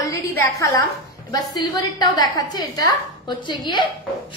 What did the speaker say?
Already দেখালাম, এবার সিলভারেরটাও দেখাচ্ছে। এটা হচ্ছে গিয়ে।